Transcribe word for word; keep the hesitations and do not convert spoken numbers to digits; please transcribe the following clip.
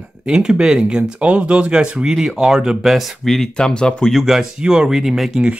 Incubating, and all of those guys really are the best. Really thumbs up for you guys. You are really making a